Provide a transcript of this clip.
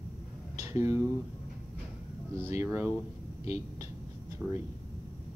2083.